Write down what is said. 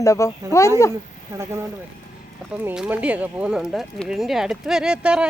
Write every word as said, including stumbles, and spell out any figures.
അപ്പോൾ നടക്കുന്നോണ്ട് പറ്റും. അപ്പം മീൻ വണ്ടിയൊക്കെ പോകുന്നുണ്ട്. വീടിന്റെ അടുത്ത് വരെ എത്താറായി.